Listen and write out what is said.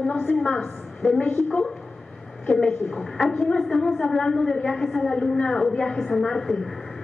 Conocen más de México que México. Aquí no estamos hablando de viajes a la Luna o viajes a Marte.